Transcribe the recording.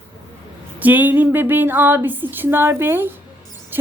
Ceylin bebeğin abisi Çınar Bey.